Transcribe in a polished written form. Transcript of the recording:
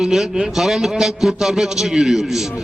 Karanlıktan kurtarmak için yürüyoruz.